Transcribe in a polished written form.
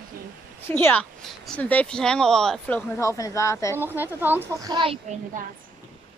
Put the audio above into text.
Ja, Dave's hengel vloog net half in het water. Ik kon nog net het handvat grijpen, inderdaad.